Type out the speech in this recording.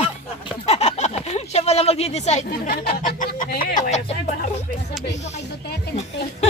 Siya pala magdi-decide. Sabihin ko kay Duterte.